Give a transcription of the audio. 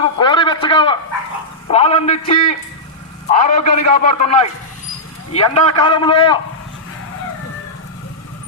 గోరువెచ్చగా పాలందించి ఆరోగ్యాన్ని కాపాడుతున్నాయి. ఎండాకాలంలో.